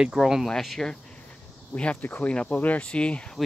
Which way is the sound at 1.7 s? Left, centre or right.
Left.